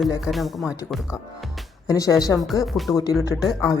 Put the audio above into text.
തന്നെ നമുക്ക് മാറ്റി കൊടുക്കാം. അതിന് ശേഷം നമുക്ക് പുട്ടുകുറ്റിയിലിട്ടിട്ട് ആവി.